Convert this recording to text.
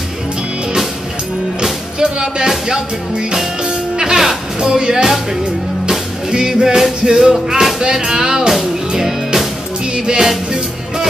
Serving up that jumping queen. Oh yeah, baby. Keep it too. I said, oh yeah. Keep it too.